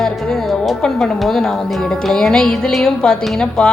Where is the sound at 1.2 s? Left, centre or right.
Centre.